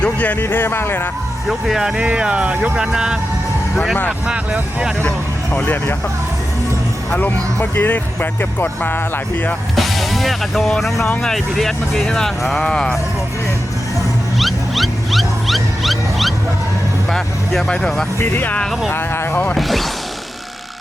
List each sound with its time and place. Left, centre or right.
0.0 s a sound: left
0.3 s speech: left
1.5 s speech: centre
4.3 s speech: centre
5.5 s speech: left
7.2 s speech: left
9.7 s speech: centre
14.3 s wild animals: centre
17.1 s speech: centre
18.2 s speech: left
19.5 s speech: centre